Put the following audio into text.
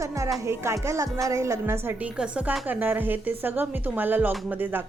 करणार आहे, काय काय लागणार आहे लग्नासाठी, कसं काय करणार आहे, ते सगळं मी तुम्हाला व्लॉगमध्ये दाखव.